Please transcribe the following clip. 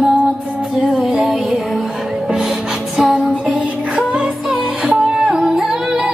Know what to do without you. 하찮은 이곳에 홀로.